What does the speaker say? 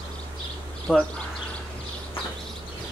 But